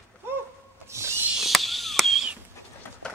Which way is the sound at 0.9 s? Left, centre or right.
Right.